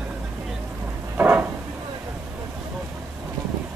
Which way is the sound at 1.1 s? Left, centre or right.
Right.